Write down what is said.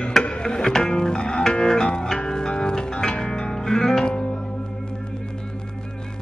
(no speech)